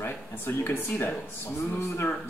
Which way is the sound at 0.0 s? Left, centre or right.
Left.